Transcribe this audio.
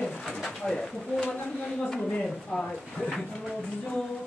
ここはなくなりますので、頭上。